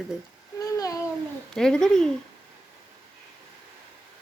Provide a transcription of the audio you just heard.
എഴുതടി.